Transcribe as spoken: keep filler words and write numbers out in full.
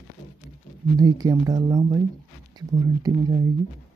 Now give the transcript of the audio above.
नई कैम डाल रहा हूँ भाई, जो वारंटी में जाएगी।